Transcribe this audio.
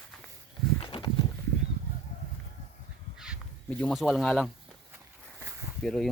Medyo masukal nga lang. Pero yung